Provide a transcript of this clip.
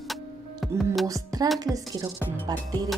mostrarles, quiero compartir.